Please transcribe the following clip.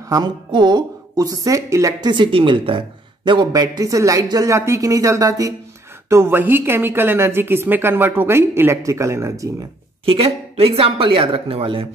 हमको उससे इलेक्ट्रिसिटी मिलता है। देखो बैटरी से लाइट जल जाती है कि नहीं जल जाती, तो वही केमिकल एनर्जी किसमें कन्वर्ट हो गई, इलेक्ट्रिकल एनर्जी में। ठीक है, तो एग्जाम्पल याद रखने वाले हैं।